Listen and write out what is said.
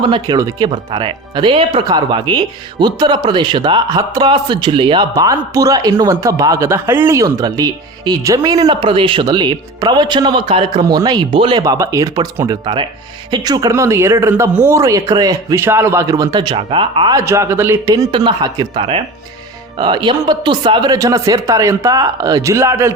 ಕೇಳೋದಕ್ಕೆ ಬರ್ತಾರೆ. ಅದೇ ಪ್ರಕಾರವಾಗಿ ಉತ್ತರ ಪ್ರದೇಶದ ಹತ್ರಾಸ್ ಜಿಲ್ಲೆಯ ಬಾನ್ಪುರ ಎನ್ನುವಂಥ ಭಾಗದ ಹಳ್ಳಿಯೊಂದರಲ್ಲಿ ಈ ಜಮೀನಿನ ಪ್ರದೇಶದಲ್ಲಿ ಪ್ರವಚನವ ಕಾರ್ಯಕ್ರಮವನ್ನು ಈ ಬೋಲೆ ಬಾಬಾ ಏರ್ಪಡಿಸ್ಕೊಂಡಿರ್ತಾರೆ. ಹೆಚ್ಚು ಕಡಿಮೆ ಒಂದು 2ರಿಂದ 3 ಎಕರೆ ವಿಶಾಲವಾಗಿರುವಂಥ ಜಾಗ. ಆ ಜಾಗದಲ್ಲಿ ಟೆಂಟ್ ಅನ್ನ ಹಾಕಿರ್ತಾರೆ. 80,000 ಜನ ಸೇರ್ತಾರೆ ಅಂತ ಜಿಲ್ಲಾಡಳಿತ.